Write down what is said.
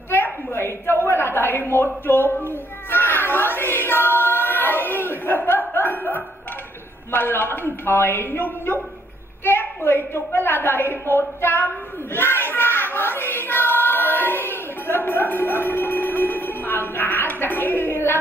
Kép 10 trâu là đầy một chục. Chả có gì rồi. Mà lõn thỏi nhung nhúc, kép 10 chục là đầy 100. Lại chả có gì rồi. Mà gã chạy là.